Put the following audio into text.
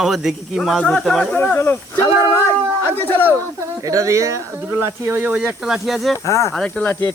দেখি কি মাছ ধরতে পারে। চলো। এটা দিয়ে দুটো লাঠি, ওই যে একটা লাঠি আছে আর একটা লাঠি।